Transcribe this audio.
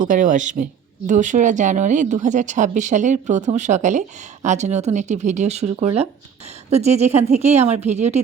উপকারেও আসবে। 2রা জানুয়ারি 2026 সালের প্রথম সকালে আজ নতুন একটি ভিডিও শুরু করলাম। তো যে যেখান থেকেই আমার ভিডিওটি